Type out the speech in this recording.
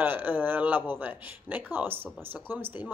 Lavove, neka osoba sa kojom ste imali